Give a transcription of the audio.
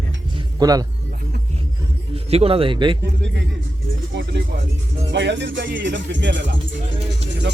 कोणाला? ही कोणाचं आहे गाई? भैयाला दिलता की लंपीत मेलेला.